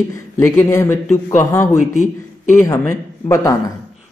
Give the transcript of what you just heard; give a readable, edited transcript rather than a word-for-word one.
लेकिन यह मृत्यु कहाँ हुई थी ये हमें बताना है।